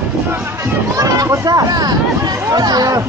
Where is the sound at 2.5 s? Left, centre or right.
Right.